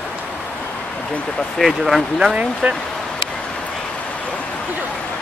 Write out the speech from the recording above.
La gente passeggia tranquillamente.